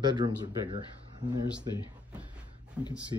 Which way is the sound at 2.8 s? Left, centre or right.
Centre.